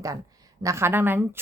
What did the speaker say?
กันนะคะ ดังนั้น